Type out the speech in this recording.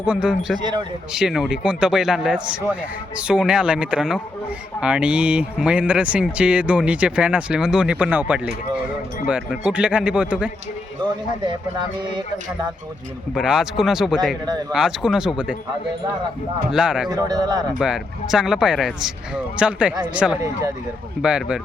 कोणतं तुमचं? शेनवडी. कोणता बैल आणलाय? सोन्या आलाय मित्रांनो. आणि महेंद्र सिंगचे धोनीचे फॅन असले मग दोन्ही पण नाव पाडले का? बरं बरं. कुठल्या खांदी पोहतो काय? दोन्ही खांदे आहे, पण आम्ही एकच खांदा आणतो उजवीन. बरं, आज कोणासोबत आहे? आज कोणासोबत आहे? लारा. बरं, चांगला पायरा आहे आज. चालतंय, चला. बरं बरं.